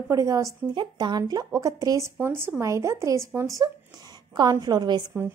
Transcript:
పొడిగా వస్తుంది కదా, దాంట్లో ఒక 3 స్పూన్స్ మైదా, 3 స్పూన్స్ కార్న్ఫ్లోర్ వేసుకుంటున్నాను.